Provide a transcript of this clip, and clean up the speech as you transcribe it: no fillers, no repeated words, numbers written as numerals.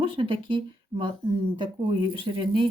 Можна такої ширини.